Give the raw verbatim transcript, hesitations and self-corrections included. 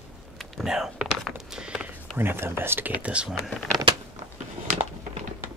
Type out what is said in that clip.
No. We're gonna have to investigate this one.